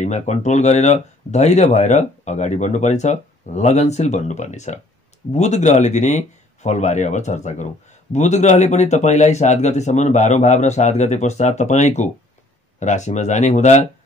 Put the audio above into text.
Control गरेर धैर्य भएर अगाडि बढ्नुपर्नेछ, लगनशील बन्नुपर्नेछ। बुध ग्रहले दिने फलबारे अब चर्चा गरौँ। बुध ग्रहले पनि तपाईलाई 7 गतेसम्म 12औं भाव र 7 गते पश्चात तपाईँको राशिमा जाने हुँदा।